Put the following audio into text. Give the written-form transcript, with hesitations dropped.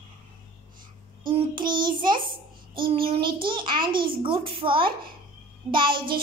Increases immunity and is good for digestion.